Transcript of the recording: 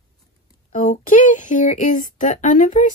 Okay, here is the anniversary.